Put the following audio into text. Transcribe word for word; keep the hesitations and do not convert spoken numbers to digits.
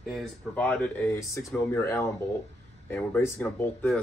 Is provided a six millimeter Allen bolt, and we're basically gonna bolt this.